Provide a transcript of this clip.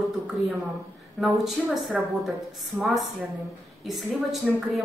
Кремом, научилась работать с масляным и сливочным кремом.